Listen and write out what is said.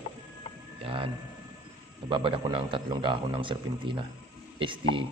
Yan. Nagbabad ako ng tatlong dahon ng serpentina. ST.